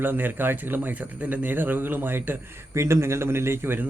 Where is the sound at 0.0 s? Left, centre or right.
Right.